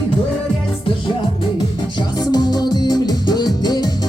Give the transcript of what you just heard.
Горять стожари, час молодим любити.